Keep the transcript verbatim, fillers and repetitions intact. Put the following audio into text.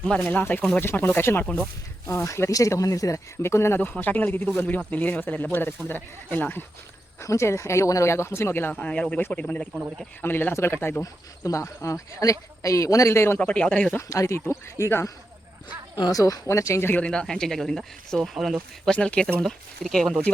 ತುಂಬ ಅದನ್ನೆಲ್ಲ ಸೈಕೊಂಡು ಅಡ್ಜಸ್ಟ್ ಮಾಡ್ಕೊಂಡು ಕರೆಕ್ಷನ್ ಮಾಡ್ಕೊಂಡು ಆ, ಇವತ್ತು ಈ ಸ್ಟೇಜ್ ತಗೊಂಡು ನಿಲ್ಲಿಸಿದ್ದಾರೆ. ಬೇಕು ಅಂದ್ರೆ ನಾನು ಅದು ಸ್ಟಾರ್ಟಿಂಗಲ್ಲಿ ಇದ್ದಿದ್ದು ಒಂದು ವಿಡಿಯೋ ಹಾಕ್ತೀನಿ. ನೀರಿನ ವ್ಯವಸ್ಥೆ ಎಲ್ಲ ಬೋರೆಲ್ಲ ತೆಗೆಸ್ಕೊಂಡಿದ್ದಾರೆ ಎಲ್ಲ. ಮುಂಚೆ ಇರೋ ಓನರ್ ಯಾರೋ ಮುಸ್ಲಿಂ ಅವ್ರಿಗೆಲ್ಲ ಆ, ಯಾರೋ ಒಬ್ರಿಗೆ ವಹಿಸ್ಕೊಟ್ಟಿದ್ದು, ಬಂದೆಲ್ಲ ಕಿತ್ಕೊಂಡು ಹೋಗೋದಕ್ಕೆ. ಆಮೇಲೆ ಇಲ್ಲೆಲ್ಲ ಹಸುಗಳು ಕಟ್ತಾ ಇದ್ರು ತುಂಬ. ಅಂದರೆ ಈ ಓನರ್ ಇಲ್ಲದೆ ಇರೋ ಒಂದು ಪ್ರಾಪರ್ಟಿ ಯಾವ ಥರ ಇರುತ್ತೋ ಆ ರೀತಿ ಇತ್ತು. ಈಗ so owner change ಆಗಿರೋದ್ರಿಂದ, ಹ್ಯಾಂಡ್ ಚೇಂಜ್ ಆಗಿರೋದ್ರಿಂದ, ಸೊ ಅವರೊಂದು ಪರ್ಸನಲ್ ಕೇರ್ ತಗೊಂಡು ಇದಕ್ಕೆ ಒಂದು ಜೀವ.